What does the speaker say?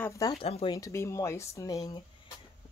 Have that, I'm going to be moistening.